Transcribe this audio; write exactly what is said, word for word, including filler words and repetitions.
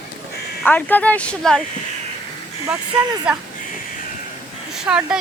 Arkadaşlar, baksanıza. Dışarıda.